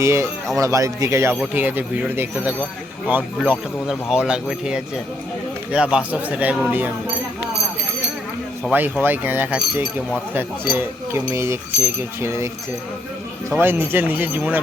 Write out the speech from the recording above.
দিয়ে আমরা বাড়ির দিকে যাবো, ঠিক আছে। ভিডিওটা দেখতে থাকো, আমার ব্লগটা তোমাদের ভালো লাগবে, ঠিক আছে। যেটা বাস্তব সেটাই বলি আমি। সবাই সবাই গাঁজা খাচ্ছে, কেউ মদ খাচ্ছে, কেউ মেয়ে দেখছে, কেউ ছেলে দেখছে, সবাই নিজের নিজের জীবনে।